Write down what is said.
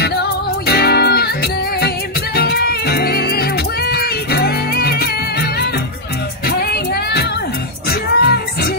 Know your name, baby. We can hang out just.